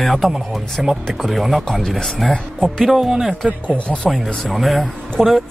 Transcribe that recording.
頭の方に迫ってくるような感じですね。これピラーがね結構細いんですよね。これ。